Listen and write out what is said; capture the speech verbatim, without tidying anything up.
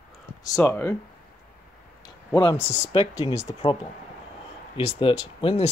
So, what I'm suspecting is the problem is that when this